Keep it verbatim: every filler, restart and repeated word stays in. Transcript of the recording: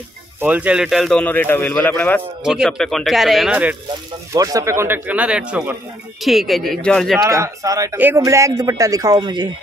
Wholesale retail दोनों rate available है अपने पास। व्हाट्सएप पे कांटेक्ट कर लेना, रेट व्हाट्सएप पे कांटेक्ट करना, रेट शो कर दूंगा। ठीक है जी। जॉर्जेट का एक ब्लैक दुपट्टा दिखाओ मुझे।